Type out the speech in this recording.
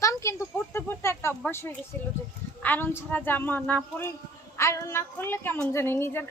কিন্তু পরতে পরতে একটা অভ্যাস হয়ে গেছিল যে আয়রন ছাড়া জামা না পরলে, আয়রন না করলে কেমন জানি নিজের।